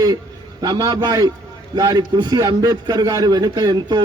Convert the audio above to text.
రమాబాయి గారి కృషి అంబేద్కర్ గారి వెనుక ఎంతో.